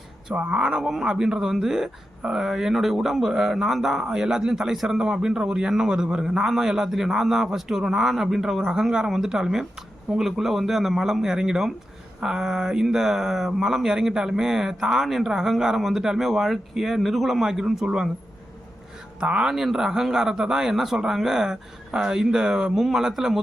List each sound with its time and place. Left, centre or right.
0.3 s speech: right
0.8 s speech: centre
19.2 s speech: centre
19.5 s speech: centre